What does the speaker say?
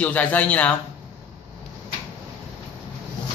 Chiều dài dây như nào?